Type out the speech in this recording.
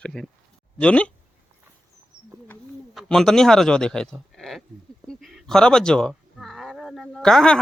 જો ની, મને તો નહીં હારો જેવો દેખાય તો ખરાબ જ જેવો. કાં?